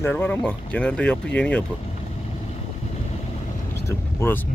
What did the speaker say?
Var ama genelde yapı yeni yapı. İşte burası.